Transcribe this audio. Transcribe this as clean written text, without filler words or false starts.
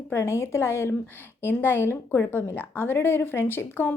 പ്രണയത്തിലായാലും എന്തായാലും കുഴപ്പമില്ല. അവരുടെ ഒരു ഫ്രണ്ട്ഷിപ്പ്.